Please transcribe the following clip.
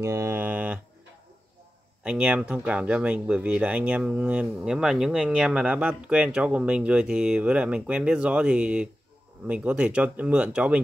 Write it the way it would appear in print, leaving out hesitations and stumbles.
Anh em thông cảm cho mình, bởi vì là anh em nếu mà những anh em mà đã bắt quen chó của mình rồi thì với lại mình quen biết rõ thì mình có thể cho mượn chó mình.